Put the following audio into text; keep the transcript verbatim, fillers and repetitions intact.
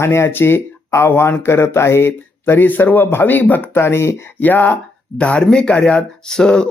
राहण्याचे आवाहन करत आहेत. तरी सर्व भाविक भक्तांनी या धार्मिक कार्यात स.